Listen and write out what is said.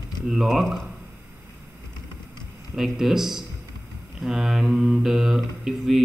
Log like this, and if we